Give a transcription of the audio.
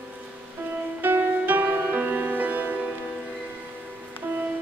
(no speech)